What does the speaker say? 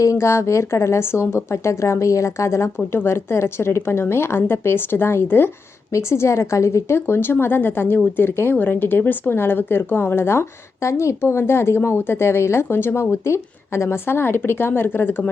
தேங்காய், வேர்க்கடலை, சோம்பு, பட்டை, கிராம்பு, ஏலக்காய் அதெல்லாம் போட்டு வறுத்து அரைச்சி ரெடி பண்ணோமே அந்த பேஸ்ட்டு தான் இது. மிக்ஸி ஜாரை கழுவிட்டு கொஞ்சமாக தான் அந்த தண்ணி ஊற்றிருக்கேன். ஒரு 2 டேபிள் ஸ்பூன் அளவுக்கு இருக்கும், அவ்வளோதான். தண்ணி இப்போ வந்து அதிகமாக ஊற்ற தேவையில்லை. கொஞ்சமாக ஊற்றி அந்த மசாலா அடிப்பிடிக்காமல் இருக்கிறதுக்கு.